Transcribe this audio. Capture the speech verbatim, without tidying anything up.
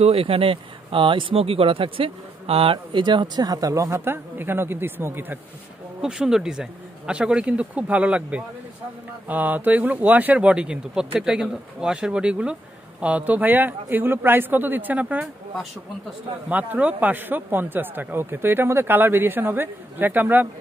তো এখানে স্মোকি করা থাকছে। আর এটা হচ্ছে হাতা, লং হাতা, এখানেও কিন্তু স্মোকি থাকছে। খুব সুন্দর ডিজাইন, আশা করি কিন্তু খুব ভালো লাগবে। তো এগুলো ওয়াশের বডি কিন্তু, প্রত্যেকটাই কিন্তু ওয়াশের বডিগুলো। তো ভাইয়া এগুলো প্রাইস কত দিচ্ছেন আপনারা? পাঁচশো পঞ্চাশ টাকা, মাত্র পাঁচশো পঞ্চাশ টাকা। ওকে, তো এটার মধ্যে কালার ভেরিয়েশন হবে। একটা আমরা।